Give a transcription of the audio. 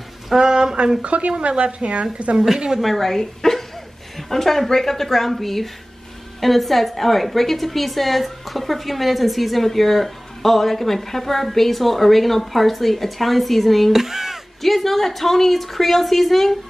I'm cooking with my left hand because I'm reading with my right. I'm trying to break up the ground beef. And it says, all right, break it to pieces, cook for a few minutes and season with your, oh, I got to get my pepper, basil, oregano, parsley, Italian seasoning. Do you guys know that Tony's Creole seasoning?